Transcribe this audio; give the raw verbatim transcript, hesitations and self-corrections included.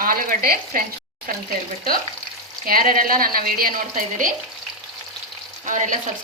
ಆಲೂಗಡ್ಡೆ ಫ್ರೆಂಚ್ ಅಂತ ಹೇಳ್ಬಿಟ್ಟು. ಯಾರ್ಯಾರೆಲ್ಲ ನನ್ನ ವಿಡಿಯೋ ನೋಡ್ತಾ ಇದ್ದೀರಿ, ಅವರೆಲ್ಲ.